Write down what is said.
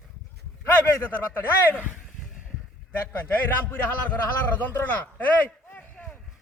হ্যাঁ বেই তার বাচ্চা এই দেখ কাঞ্চা, এই রামপুরে হালার ঘরে হালার যন্ত্রণা এই।